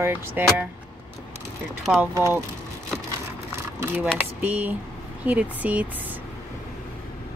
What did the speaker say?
Storage there, your 12 volt USB, heated seats.